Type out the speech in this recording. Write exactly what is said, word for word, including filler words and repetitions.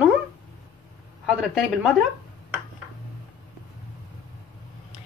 هضرب تاني بالمضرب.